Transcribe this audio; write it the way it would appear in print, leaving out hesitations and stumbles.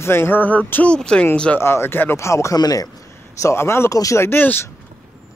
Thing, her tube things got no power coming in. So when I look over, she like this.